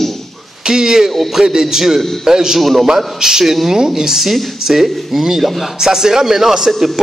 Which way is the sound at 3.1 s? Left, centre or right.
Centre.